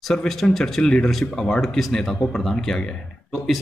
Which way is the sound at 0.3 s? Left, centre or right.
Centre.